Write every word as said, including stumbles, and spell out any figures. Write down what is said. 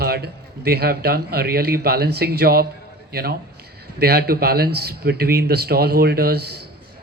Hard. They have done a really balancing job, you know. They had to balance between the stall holders.